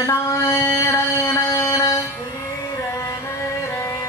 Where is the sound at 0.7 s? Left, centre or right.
Left.